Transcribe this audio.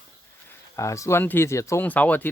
ส่วนที่เสียส่งเสาร์อาทิตย์